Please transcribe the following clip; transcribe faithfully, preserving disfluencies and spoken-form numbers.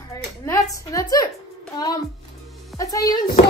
Alright, and that's and that's it. Um, that's how you install.